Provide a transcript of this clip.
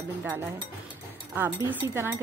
डाला है। आप भी इसी तरह।